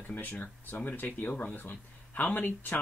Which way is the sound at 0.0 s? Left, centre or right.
Left.